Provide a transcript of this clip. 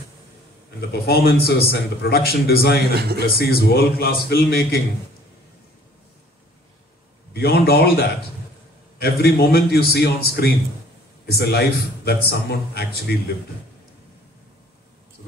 And the performances and the production design and Blessy's world-class filmmaking. Beyond all that, every moment you see on screen is a life that someone actually lived. So